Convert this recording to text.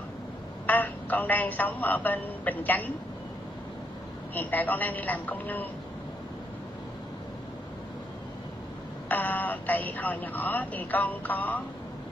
Con đang sống ở bên Bình Chánh. Hiện tại con đang đi làm công nhân. Tại hồi nhỏ thì con có.